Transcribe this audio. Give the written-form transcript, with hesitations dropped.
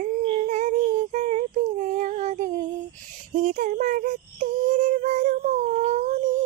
അരികൾ പിഴയാതെ ഇതൾ മഴത്തേരിൽ വരുമോ നീ?